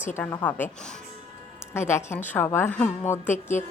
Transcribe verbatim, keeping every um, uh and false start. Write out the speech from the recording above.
ছিটানো হবে। এই দেখেন সবার মধ্যে কে।